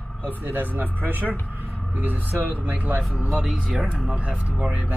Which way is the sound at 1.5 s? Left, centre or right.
Right.